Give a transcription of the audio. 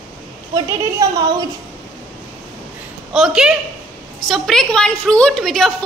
Put it in your mouth. Okay? So prick one fruit with your